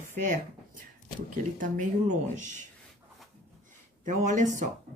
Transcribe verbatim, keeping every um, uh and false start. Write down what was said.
Ferro, porque ele tá meio longe. Então, olha só.